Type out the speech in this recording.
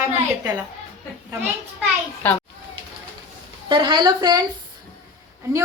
काय म्हणतात त्याला? थांबा. तर hello friends, new.